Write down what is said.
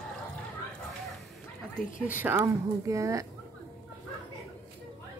अब देखिए शाम हो गया है।